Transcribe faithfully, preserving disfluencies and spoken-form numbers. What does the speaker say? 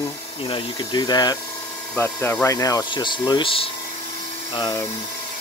You know, you could do that, but uh, right now it's just loose. Um,